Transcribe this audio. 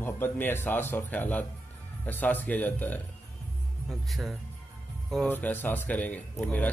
मोहब्बत में एहसास और ख्यालात एहसास किया जाता है। अच्छा, और उसका एहसास करेंगे वो मेरा।